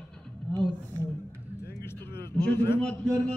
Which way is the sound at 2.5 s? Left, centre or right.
Left.